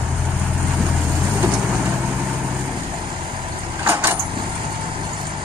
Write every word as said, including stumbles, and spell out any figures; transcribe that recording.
(no speech)